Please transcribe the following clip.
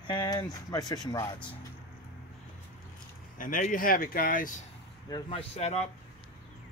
And my fishing rods. And there you have it, guys. There's my setup.